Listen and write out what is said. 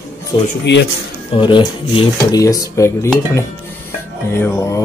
हो चुकी है और ये पड़ी है स्पैगेटी अपनी, ये।